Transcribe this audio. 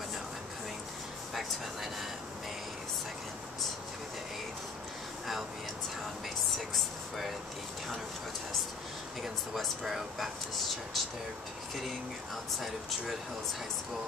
But no, I'm coming back to Atlanta May 2nd through the 8th. I'll be in town May 6th for the counter-protest against the Westboro Baptist Church. They're picketing outside of Druid Hills High School.